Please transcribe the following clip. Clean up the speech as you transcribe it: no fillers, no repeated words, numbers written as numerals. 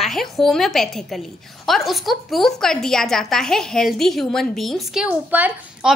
है होम्योपैथिकली और उसको प्रूव कर दिया जाता है healthy human beings के ऊपर।